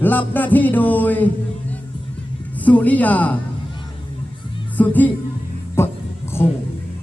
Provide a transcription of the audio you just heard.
รับหน้าที่โดย สุริยา สุทธิปะคง